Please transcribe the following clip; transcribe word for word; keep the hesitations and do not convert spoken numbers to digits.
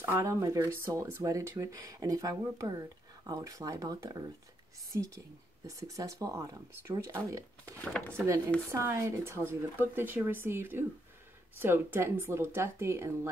Autumn, my very soul is wedded to it, and if I were a bird, I would fly about the earth, seeking the successful autumns. George Eliot. So then inside, it tells you the book that you received. Ooh. So Denton's Little Death Date and